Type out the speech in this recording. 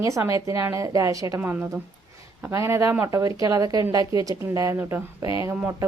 സമയത്തിനാണ് രാജേട്ടൻ വന്നതും. അപ്പം അങ്ങനെ ഇതാ മുട്ട പൊരിക്കാനുള്ളതൊക്കെ ഉണ്ടാക്കി വെച്ചിട്ടുണ്ടായിരുന്നു കേട്ടോ. അപ്പോൾ വേഗം മുട്ട